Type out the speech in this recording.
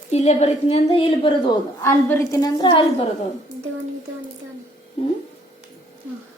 ಇಲ್ಲೇ ಬರಿತೀನಿ ಅಂದ್ರೆ ಇಲ್ಲಿ ಬರೋದು ಓದು, ಅಲ್ಲಿ ಬರಿತೀನಿ ಅಂದ್ರೆ ಅಲ್ಲಿ ಬರೋದು ಓದು. ಧೋನಿ ಧೋನಿ ಧೋನಿ. ಹ್ಞೂ.